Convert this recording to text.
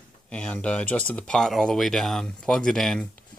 And adjusted the pot all the way down, plugged it in.